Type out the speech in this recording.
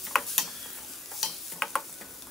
(no speech)